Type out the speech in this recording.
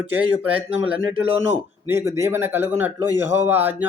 చేయు ప్రయత్నములన్నిటిలోనూ నీకు దీవెన కలుగునట్లు యెహోవా ఆజ్ఞ.